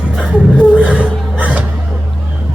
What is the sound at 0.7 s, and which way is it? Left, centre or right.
Music, right.